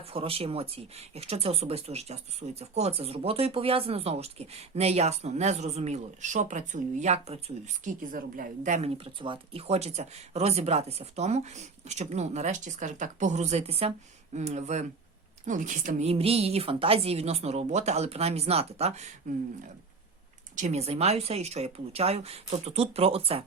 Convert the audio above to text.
В хороші емоції. Якщо це особисте життя стосується, в кого це з роботою пов'язано, знову ж таки, неясно, незрозуміло, що працюю, як працюю, скільки заробляю, де мені працювати. І хочеться розібратися в тому, щоб, ну, нарешті, скажімо так, погрузитися в якісь там і мрії, і фантазії відносно роботи, але принаймні знати, та, чим я займаюся і що я получаю. Тобто тут про оце.